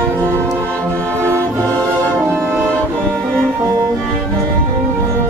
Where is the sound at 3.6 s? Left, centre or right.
Right.